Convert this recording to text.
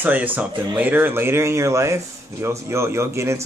Tell you something. Later in your life, you'll get into.